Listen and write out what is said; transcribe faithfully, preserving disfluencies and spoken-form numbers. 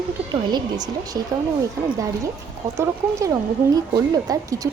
একটু টয়লেট গেছিলো, সেই কারণে ও এখানে দাঁড়িয়ে কত রকম যে রঙ্গভঙ্গি করলো তার কিছু।